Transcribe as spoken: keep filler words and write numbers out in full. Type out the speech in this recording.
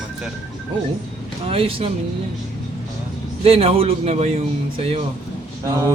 Sir. Oo. Ayos naman yan. Hindi, nahulog na ba yung sa'yo? Na-